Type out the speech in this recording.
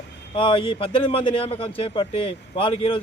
ఈ 18 మంది నియామకం చేపట్టి వాళ్ళకి ఈరోజు.